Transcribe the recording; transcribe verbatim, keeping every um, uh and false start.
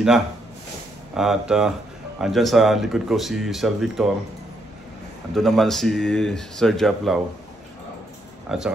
Na. At uh, andyan sa likod ko si Sir Victor. Andun naman si Sir Jeff Lau. At saka